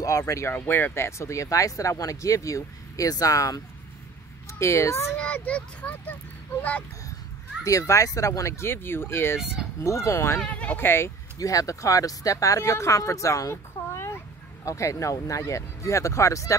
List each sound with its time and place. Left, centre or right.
0.0 s speech: left
0.5 s speech: left
4.6 s speech: left
5.1 s speech: left
7.6 s speech: left
9.8 s speech: left
10.4 s speech: centre
10.8 s speech: left
11.3 s speech: left
14.6 s speech: left